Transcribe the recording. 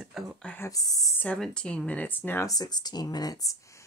Oh, I have 17 minutes, now 16 minutes.